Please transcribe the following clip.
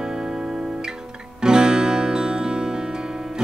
(no speech)